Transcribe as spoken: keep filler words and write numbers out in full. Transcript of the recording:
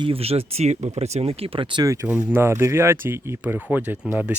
І вже ці працівники працюють на дев'ятій і переходять на десяту.